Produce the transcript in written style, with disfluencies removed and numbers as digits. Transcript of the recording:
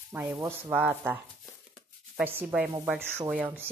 Моего свата. Спасибо ему большое. Он